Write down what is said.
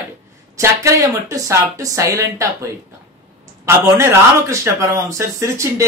சர்க்கரையை மட்டும் சாப்பிட்டு சைலண்டா போயிட்டான். அப்ப உடனே ராமகிருஷ்ண பரமஹம்சர் சிரிச்சுட்டே.